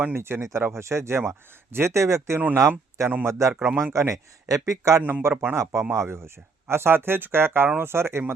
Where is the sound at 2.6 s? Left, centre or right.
Right.